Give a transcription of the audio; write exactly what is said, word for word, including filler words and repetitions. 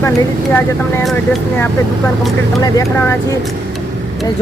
દુકાન લીધી હતી. આજે તમને એનો એડ્રેસ ને આપણે દુકાન કમ્પ્લીટ તમને દેખાડવાના છીએ. ને.